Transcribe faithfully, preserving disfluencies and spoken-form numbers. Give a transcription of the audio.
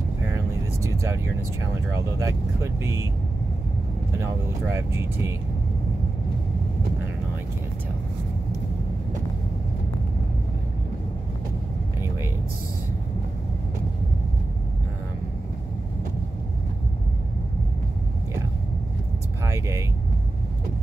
Apparently this dude's out here in his Challenger, although that could be an all-wheel drive G T. I don't know, I can't tell. But anyway, it's... Um, yeah, it's Pi Day.